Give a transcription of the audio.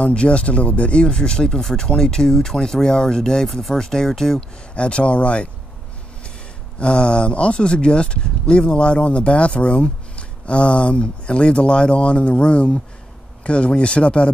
Just a little bit. Even if you're sleeping for 22, 23 hours a day for the first day or two, that's all right. Also suggest leaving the light on in the bathroom and leave the light on in the room, because when you sit up out of